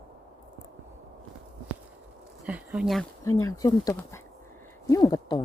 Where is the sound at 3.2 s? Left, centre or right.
Centre.